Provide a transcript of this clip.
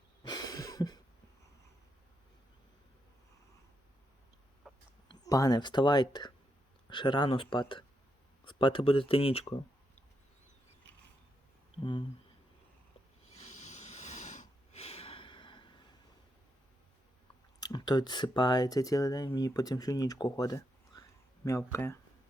Пане, вставайте. Ще рано спати. Спати будете нічкою. Той всипається цілий день, мені потім всю нічку ходить. М'явкає.